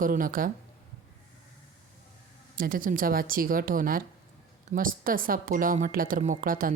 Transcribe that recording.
करू नका, नाहीतर तुमचा भात चिकट होणार. मस्त असा पुलाव म्हटला तर मोकळा तांदूळ.